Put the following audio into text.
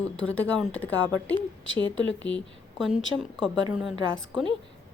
దురదగా ఉంటుంది కాబట్టి చేతులకి కొంచెం కొబ్బరి నూనె రాసుకుని.